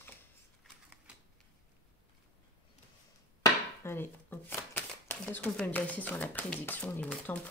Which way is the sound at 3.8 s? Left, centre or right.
Left.